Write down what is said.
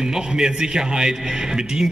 Noch mehr Sicherheit bedient.